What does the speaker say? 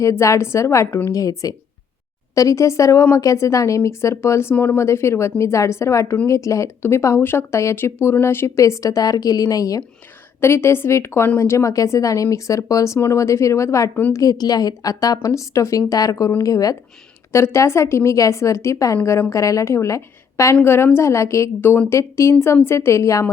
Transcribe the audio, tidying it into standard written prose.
हे जाडसर वाटून घ्यायचे. तर इथे सर्व मक्याचे दाणे मिक्सर पल्स मोडमध्ये फिरवत मी जाडसर वाटून घेतले आहेत. तुम्ही पाहू शकता याची पूर्ण अशी पेस्ट तयार केली नाही आहे. तरी ते स्वीट कॉर्न म्हणजे मक्याचे दाणे मिक्सर पल्स मोडमध्ये फिरवत वाटून घेतले आहेत. आता आपण स्टफिंग तयार करून घेऊयात. तर त्यासाठी मी गॅसवरती पॅन गरम करायला ठेवला आहे. पॅन गरम झाला की एक 2 ते 3 चमचे तेल यामध्ये.